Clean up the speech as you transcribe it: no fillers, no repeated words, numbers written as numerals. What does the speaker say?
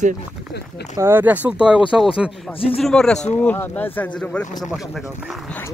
Rəsul dayı sağ olsun. Zincirin var Rəsul. Mən zəncirim var, yoxsa maşında qaldı.